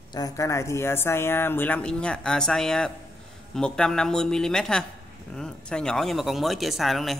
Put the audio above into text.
Đây, cái này thì size 15 inch ha, size 150 mm ha. Size nhỏ nhưng mà còn mới chưa xài luôn này.